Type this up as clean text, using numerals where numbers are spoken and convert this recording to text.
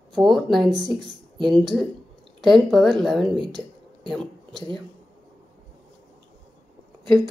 496 into 10 power 11 meter m. சரியா? Fifth.